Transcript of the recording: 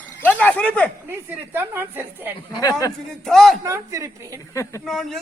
என்ன சிரிப்பு? நீ சிரித்தால் நான் சிரித்தேன். நான் சிரித்தால் நான் சிரிப்பேன். நான்.